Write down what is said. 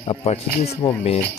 A partir desse momento,